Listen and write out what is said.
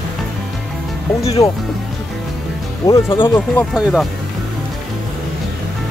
봉지 줘. 오늘 저녁은 홍합탕이다.